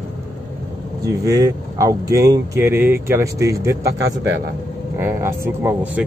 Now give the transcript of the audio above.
De ver alguém querer que ela esteja dentro da casa dela, né? Assim como você.